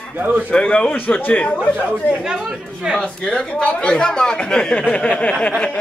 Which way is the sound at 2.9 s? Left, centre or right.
Centre.